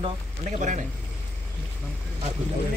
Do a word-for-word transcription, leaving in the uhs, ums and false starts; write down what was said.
ഉണ്ടെങ്കിൽ പറയണേ. ആർക്കില്ല.